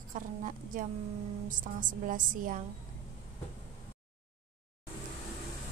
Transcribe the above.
karena jam 10.30 siang.